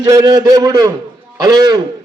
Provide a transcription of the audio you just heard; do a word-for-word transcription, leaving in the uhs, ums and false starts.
చేయని దేవుడు. హలో.